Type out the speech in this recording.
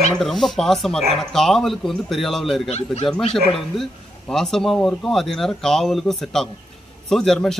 நம்மள்ட்ட ரொம்ப பாசமாக இருக்கும். ஆனால் காவலுக்கு வந்து பெரிய அளவில் இருக்காது. இப்போ ஜெர்மன் ஷெப்பர்டு வந்து பாசமாகவும் இருக்கும், அதே நேரம் காவலுக்கும் செட் ஆகும். So German.